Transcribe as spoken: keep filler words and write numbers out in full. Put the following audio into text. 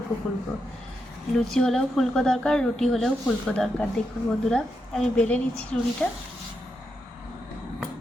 ফুলকো। লুচি হলেও ফুলকো দরকার, রুটি হলেও ফুলকো দরকার। দেখুন বন্ধুরা, আমি বেলে নিচ্ছি রুটিটা।